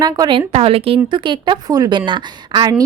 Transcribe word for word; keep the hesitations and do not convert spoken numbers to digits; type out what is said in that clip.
না করেন তাহলে কিন্তু কেকটা ফুলবে না। আর।